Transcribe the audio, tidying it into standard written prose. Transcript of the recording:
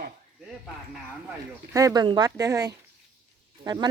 เด้ปากหนามันไว้อยู่ เฮ้ยเบิ่งบอสเด้อเฮ้ย บัดมัน